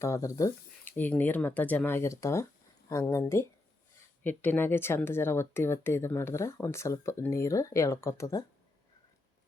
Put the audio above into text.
ಅದ್ರದ್ದು. ಈಗ ನೀರು ಮತ್ತೆ ಜಮಾ ಆಗಿರ್ತಾವೆ. ಹಂಗಂದು ಹಿಟ್ಟಿನಾಗೆ ಚಂದ ಜರ ಒತ್ತಿ ಒತ್ತಿ ಇದು ಮಾಡಿದ್ರೆ ಒಂದು ಸ್ವಲ್ಪ ನೀರು ಎಳ್ಕೊತದ.